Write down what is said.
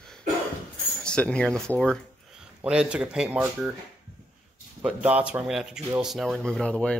Sitting here on the floor. Went ahead and took a paint marker, put dots where I'm gonna have to drill, so now we're gonna move it out of the way.